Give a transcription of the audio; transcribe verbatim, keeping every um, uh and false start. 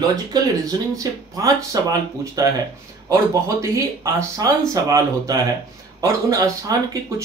Logical reasoning से पांच सवाल पूछता है और बहुत ही आसान सवाल होता है और उन आसान के कुछ।